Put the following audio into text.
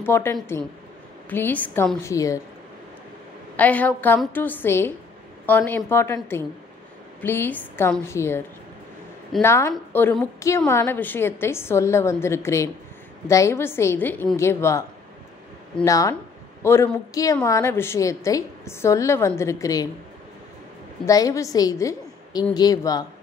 Important thing. Please come here. I have come to say an important thing. Please come here. நான் ஒரு முக்கியமான விஷயத்தை சொல்ல வந்திருக்கிறேன். தயவு செய்து இங்கே வா. நான் ஒரு முக்கியமான விஷயத்தை சொல்ல வந்திருக்கிறேன். தயவு செய்து இங்கே வா.